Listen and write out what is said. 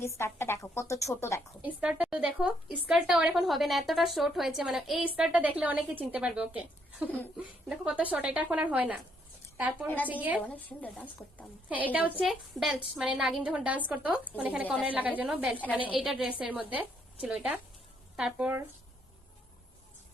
স্কার্টটা দেখো কত ছোট, দেখো। স্কার্টটা তো দেখো, স্কার্টটা ওর এখন হবে না, এতটা শর্ট হয়েছে, মানে এই স্কার্টটা দেখলে অনেকে চিনতে পারবে ওকে। দেখো কত শর্ট, এটা এখন আর হয় না। তারপর হচ্ছে গিয়ে অনেক সুন্দর ডান্স করতাম। হ্যাঁ, এটা হচ্ছে বেল্ট, মানে নাগিন যখন ডান্স করতো তখন এখানে কমরে লাগার জন্য বেল্ট, মানে এইটা ড্রেসের মধ্যে ছিল এটা। তারপর।